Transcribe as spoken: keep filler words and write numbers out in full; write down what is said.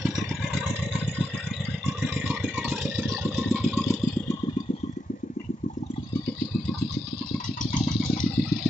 (no speech)